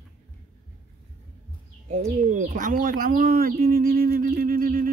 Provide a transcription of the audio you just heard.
អូខ្លាំងហើយខ្លាំងហើយ។